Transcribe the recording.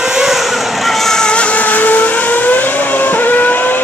(no speech)